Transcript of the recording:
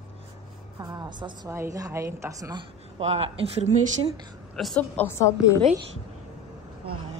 Haa, saas waa iga haya. Intaasna waa information cusub oo soo biiray.